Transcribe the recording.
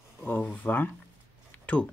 over 2.